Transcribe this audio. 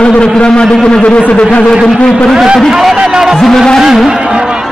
अगर रखीराम मार्डी के नजरिए से देखा जाए तो उनके ऊपर एक अतिरिक्त जिम्मेदारी है।